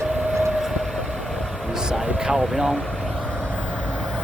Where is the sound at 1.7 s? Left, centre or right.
Centre.